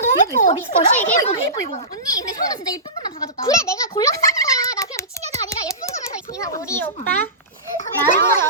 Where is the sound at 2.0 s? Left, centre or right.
Centre.